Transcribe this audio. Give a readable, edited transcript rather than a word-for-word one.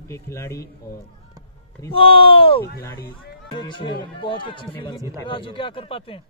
के खिलाड़ी और के खिलाड़ी बहुत अच्छी फील्डिंग। राजू क्या कर पाते हैं?